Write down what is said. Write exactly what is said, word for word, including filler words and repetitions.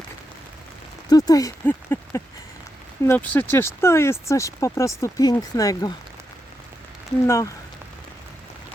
Tutaj, no przecież to jest coś po prostu pięknego. No.